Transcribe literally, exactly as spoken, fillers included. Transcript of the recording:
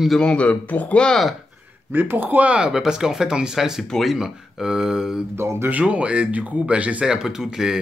Me demande pourquoi. Mais pourquoi? Bah parce qu'en fait, en Israël, c'est Pourim euh, dans deux jours. Et du coup, bah, j'essaie un peu toutes les...